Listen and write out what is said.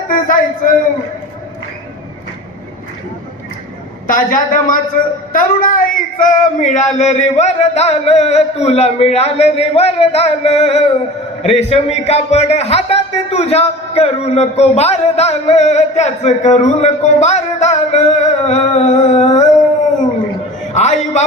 जायचं. ताज्या दमाच तरुणाईच मिळालं रे वरदान, तुला मिळालं रे वरदान. रेशमी कापड हातात तुझ्या, करू नको बारदान, त्याच करू नको बारदान. आई बाप.